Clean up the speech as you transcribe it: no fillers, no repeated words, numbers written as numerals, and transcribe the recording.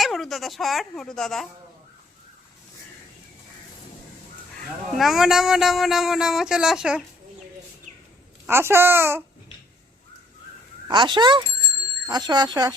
মরু দাদা সর, মরু দাদা নামো নামো নামো নামো নামো, চলে আসো আসো আসো আসো আসো আসো।